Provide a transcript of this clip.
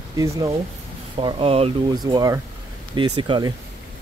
Is now for all those who are basically